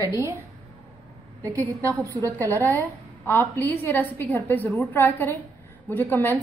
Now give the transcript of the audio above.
Ready है। देखिए कितना खूबसूरत कलर आया है। आप प्लीज़ ये रेसिपी घर पे ज़रूर ट्राई करें। मुझे कमेंट।